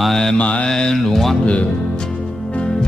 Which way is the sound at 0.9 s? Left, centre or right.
Centre.